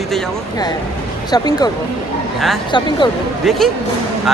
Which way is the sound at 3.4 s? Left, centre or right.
Centre.